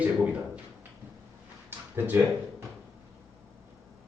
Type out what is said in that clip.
제곱이다. 됐지?